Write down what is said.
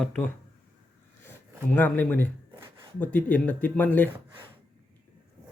ตัว งามเลยมื้อนี้ บ่ติดเอ็นนะติดมันเลย